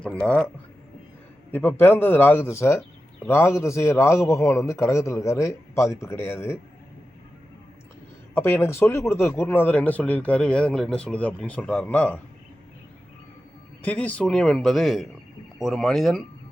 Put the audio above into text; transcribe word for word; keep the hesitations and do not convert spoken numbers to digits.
அப்படின்னா, இப்போ பிறந்தது ராகு திசை. ராகு திசையை ராகு பகவான் வந்து கடகத்தில் இருக்கார், பாதிப்பு கிடையாது. அப்போ எனக்கு சொல்லிக் கொடுத்த குருநாதர் என்ன சொல்லியிருக்காரு, வேதங்கள் என்ன சொல்லுது அப்படின்னு சொல்கிறாருன்னா, திதி சூன்யம் என்பது ஒரு மனிதன்.